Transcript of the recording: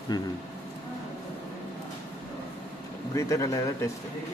Breath analyser test.